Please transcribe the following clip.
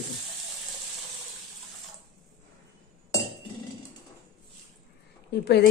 இப்போ இதை